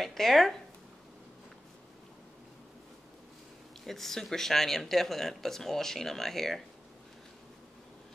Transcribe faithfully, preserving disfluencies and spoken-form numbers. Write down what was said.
Right there. It's super shiny. I'm definitely gonna have to put some oil sheen on my hair.